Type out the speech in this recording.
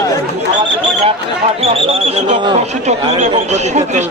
আমাদের match referee অত্যন্ত সুদক্ষ, সুচতুর এবং সুদৃষ্ট।